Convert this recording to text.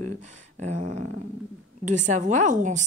de savoir où on